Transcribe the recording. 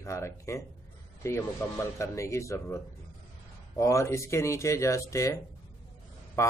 दिखा रखे हैं, ठीक है, मुकम्मल करने की ज़रूरत नहीं। और इसके नीचे जस्ट है।